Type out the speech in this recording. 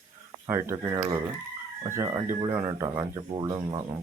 ഹൈറ്റൊക്കെയാണ് ഉള്ളത്. പക്ഷെ അടിപൊളിയാണ് കേട്ടോ. കാരണം പൂളിൽ നിന്നാൽ.